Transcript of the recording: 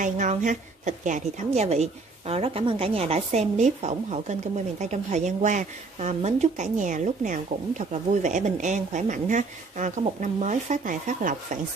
Ngon ha, thịt gà thì thấm gia vị. Rất cảm ơn cả nhà đã xem clip và ủng hộ kênh Cơm Quê Miền Tây trong thời gian qua. Mến chúc cả nhà lúc nào cũng thật là vui vẻ, bình an, khỏe mạnh ha. Có một năm mới phát tài phát lộc, vạn.